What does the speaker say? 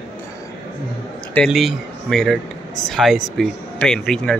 Delhi Meerut high speed train, regional.